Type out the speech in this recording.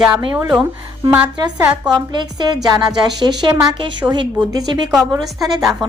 জামে উলুম মাদ্রাসা কমপ্লেক্সে জানাজা শেষে মাকে শহীদ বুদ্ধিজীবী কবরস্থানে দাফন।